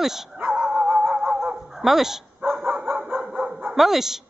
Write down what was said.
Малыш. Малыш. Малыш.